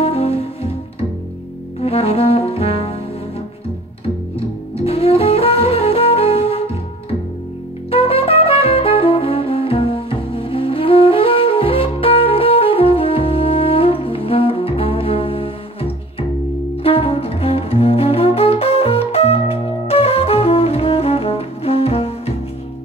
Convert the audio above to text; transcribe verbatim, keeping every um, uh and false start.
(no speech)